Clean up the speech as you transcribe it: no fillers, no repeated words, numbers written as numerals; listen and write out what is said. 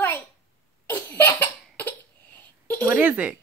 What is it?